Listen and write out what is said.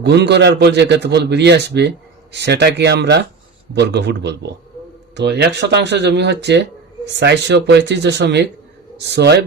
গুণ করার পর যে ক্ষেত্রফল বেরিয়ে আসবে সেটাকে আমরা বর্গফুট বলবো। তো 1% জমি হচ্ছে 435.6।